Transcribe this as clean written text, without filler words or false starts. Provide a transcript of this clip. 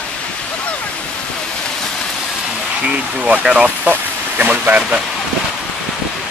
Shizu Acherotto, mettiamo il verde.